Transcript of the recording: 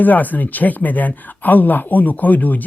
Cezasını çekmeden Allah onu koyduğu.